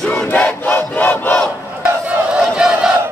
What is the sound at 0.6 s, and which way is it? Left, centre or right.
Battle cry, left.